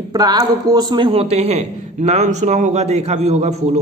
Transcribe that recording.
परागकोश में होते हैं, नाम सुना होगा, देखा भी होगा फूलों।